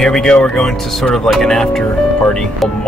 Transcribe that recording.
Here we go, we're going to sort of like an after party.